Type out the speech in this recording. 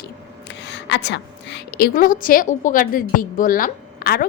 আচ্ছা, এগুলো হচ্ছে উপকারের দিক বললাম। আরও।